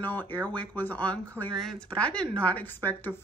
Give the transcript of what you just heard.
Airwick was on clearance, but I did not expect to